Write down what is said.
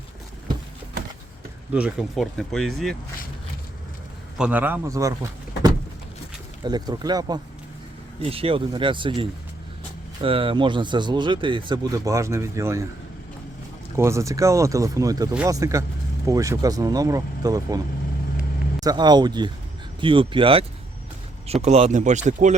Дуже комфортний по їзді. Панорама зверху, електрокляпа і ще один ряд сидінь. Можна це зложити, і це буде багажне відділення. Кого зацікавило, телефонуйте до власника по вище вказаному номеру телефону. Це Audi Q5. Шоколадний, бачите, колір.